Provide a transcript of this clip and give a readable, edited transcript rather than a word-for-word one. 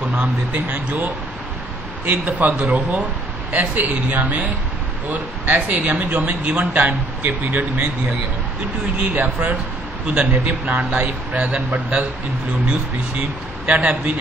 नाम देते हैं जो एक दफ़ा ग्रो हो ऐसे एरिया में और ऐसे एरिया में जो हमें गिवन टाइम के पीरियड में दिया गया हो। It usually refers to the native plant life present but does include new species that have been।